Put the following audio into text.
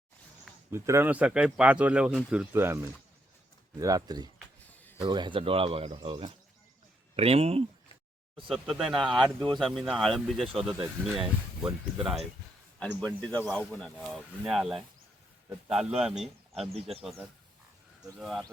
मित्रांनो, सकाळी 5 वाजल्यापासून फिरतोय आम्ही रात्री. हे बघा, ह्याचा डोळा बघा, डोळा बघा. प्रेम सतत आहे ना. 8 दिवस आम्ही ना आळंबीच्या शोधात आहेत. मी आहे, बंटी तर आहे आणि बंटीचा भाऊ पण आला, विनय आलाय. तर चाललो आहे आम्ही आळंबीच्या शोधात. तर आता.